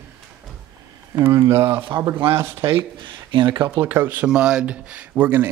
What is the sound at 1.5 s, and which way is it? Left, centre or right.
Speech, right.